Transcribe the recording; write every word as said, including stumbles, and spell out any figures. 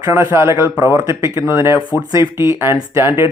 ഭക്ഷണശാലകൾ പ്രവർത്തിപ്പിക്കുന്നതിന് food safety and standards.